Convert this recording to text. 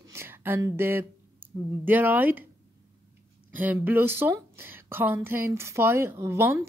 And the dried blossom contain 1.